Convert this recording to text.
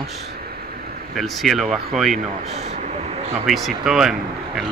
Del cielo bajó y nos visitó en